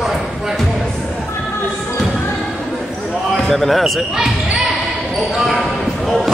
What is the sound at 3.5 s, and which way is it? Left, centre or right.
Speech, centre.